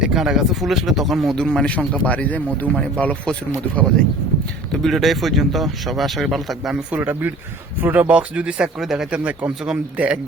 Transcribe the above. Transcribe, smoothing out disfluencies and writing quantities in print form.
এই কাঁটা গাছে ফুল আসলে তখন মধুর মানে সংখ্যা বাড়ে যায়, মধু মানে ভালো প্রচুর মধু পাওয়া যায়। তো ভিডিওটা এই পর্যন্ত, সবাই আশা করি ভালো থাকবে। আমি পুরোটা বক্স যদি চেক করে দেখাইতাম কমসে কম এক।